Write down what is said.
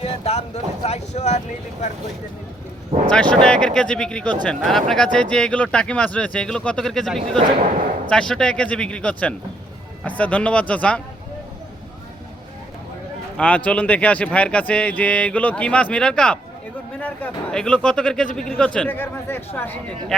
দাম ধরে 400 আর নিলি পার কইতে নিলি। 400 টাকা কেজি বিক্রি করছেন। আর আপনার কাছে যে এগুলো টাকি মাছ রয়েছে, এগুলো কত করে কেজি বিক্রি করছেন? 400 টাকা কেজি বিক্রি করছেন। আচ্ছা, ধন্যবাদ চাচা। চলুন দেখে আসি ভাইয়ের কাছে যে এগুলো কি মাছ, মিরার কাপ? এগুলো মিনার কাপ। এগুলো কত করে কেজি বিক্রি করছেন? টাকার মাছ 180 টাকা।